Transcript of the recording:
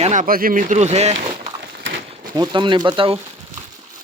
એના પછી મિત્રો છે, હું તમને બતાવું.